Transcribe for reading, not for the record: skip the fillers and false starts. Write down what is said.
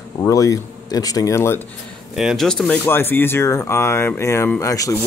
Really interesting inlet. And just to make life easier, I am actually